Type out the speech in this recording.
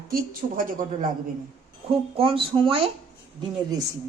কিচ্ছু ভজকট লাগবে না, খুব কম সময়ে ডিমের রেসিপি।